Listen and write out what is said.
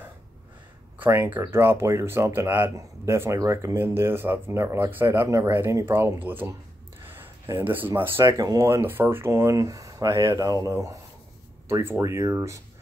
crank or drop weight or something, I'd definitely recommend this. I've never, like I said, I've never had any problems with them. And this is my second one. The first one I had, I don't know, 3-4 years.